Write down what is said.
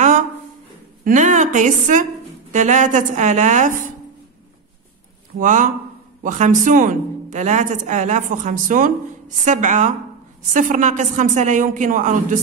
ناقص 3050، 3050، 7، 0 ناقص 5 لا يمكن وأرد.